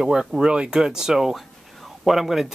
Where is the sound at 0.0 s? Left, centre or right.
Centre.